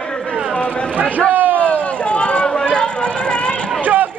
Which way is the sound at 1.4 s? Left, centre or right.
Right.